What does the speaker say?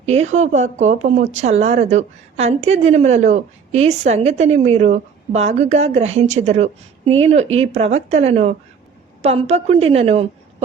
యెహోవా కోపము చల్లారదు. అంత్యదినములలో ఈ సంగతిని మీరు బాగుగా గ్రహించెదరు. నేను ఈ ప్రవక్తలను పంపకుండినను.